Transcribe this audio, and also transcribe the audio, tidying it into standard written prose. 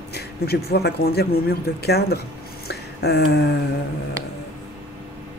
Donc je vais pouvoir agrandir mon mur de cadre.